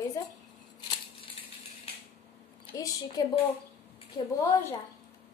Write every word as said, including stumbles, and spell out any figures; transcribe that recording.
Ixi, quebrou. Quebrou já.